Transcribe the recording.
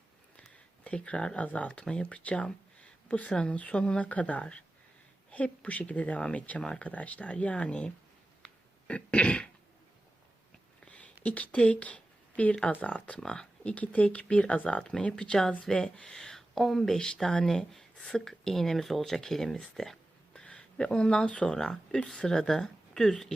Tekrar azaltma yapacağım. Bu sıranın sonuna kadar hep bu şekilde devam edeceğim arkadaşlar. Yani iki tek bir azaltma, iki tek bir azaltma yapacağız ve 15 tane sık iğnemiz olacak elimizde. Ve ondan sonra 3 sırada düz.